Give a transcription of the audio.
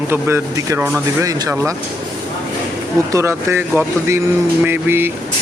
গন্তব্যের দিকে রওনা দিবে ইনশাল্লাহ। উত্তরাতে গতদিন মেবি।